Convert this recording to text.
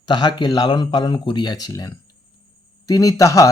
তাহাকে লালন পালন করিয়াছিলেন। তিনি তাহার।